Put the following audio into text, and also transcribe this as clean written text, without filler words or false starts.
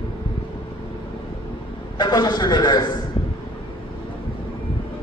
100号車終了です。